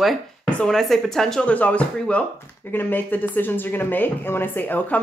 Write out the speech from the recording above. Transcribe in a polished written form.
So when I say potential, there's always free will. You're going to make the decisions you're going to make. And when I say outcome,